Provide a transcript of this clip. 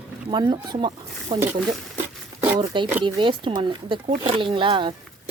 மண் சும்மா கொஞ்சம் கொஞ்சம் ஒரு கைப்பிடி வேஸ்ட் மண். இதை கூட்டுற இல்லைங்களா?